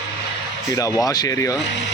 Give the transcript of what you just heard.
ఇక్కడ wash area.